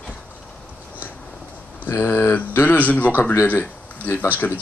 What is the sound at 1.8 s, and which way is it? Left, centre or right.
Speech, left.